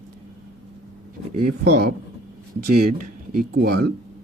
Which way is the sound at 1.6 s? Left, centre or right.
Right.